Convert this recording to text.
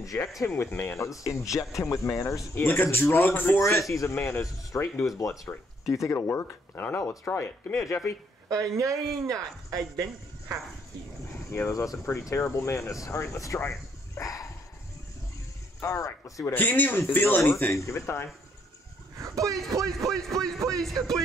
Inject him with manners. Inject him with manners? Yeah, like a drug for it? Cc's of manners straight into his bloodstream. Do you think it'll work? I don't know. Let's try it. Come here, Jeffy. No, not. I don't have to. Yeah, those are some pretty terrible manners. All right, let's try it. All right, let's see what happens. He didn't even feel anything. Give it time. Please, please, please, please, please, please.